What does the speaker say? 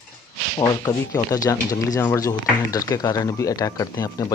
और कभी क्या होता है, जंगली जानवर जो होते हैं डर के कारण भी अटैक करते हैं अपने।